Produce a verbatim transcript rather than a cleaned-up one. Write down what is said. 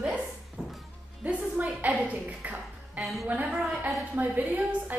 This, this is my editing cup, and whenever I edit my videos, I